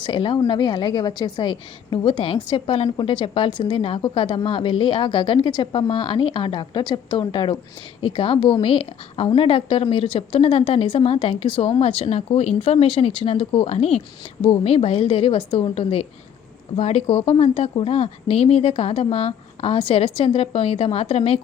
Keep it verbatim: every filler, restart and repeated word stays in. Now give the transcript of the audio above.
ఎలా ఉన్నవి అలాగే వచ్చేసాయి. నువ్వు thanks చెప్పాలనుకుంటే చెప్పాల్సింది నాకు కాదమ్మా, వెళ్ళి ఆ గగన్కి చెప్పమ్మా అని ఆ డాక్టర్ చెప్తూ ఉంటాడు. ఇక భూమి, అవునా డాక్టర్, మీరు చెప్తున్నదంతా నిజమా? Thank you so much నాకు ఇన్ఫర్మేషన్ ఇచ్చినందుకు అని భూమి బయలుదేరి వస్తూ ఉంటుంది. వాడి కోపం అంతా కూడా నీ మీద కాదమ్మా, ఆ శరత్చంద్ర మీద మాత్రమే.